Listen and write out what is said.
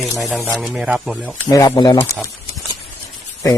ในดังๆนี่ไม่รับหมดแล้ว ไม่รับหมดแล้วเนาะ ครับ แต่